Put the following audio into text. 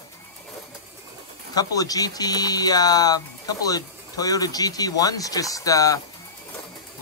A couple of Toyota GT1s just.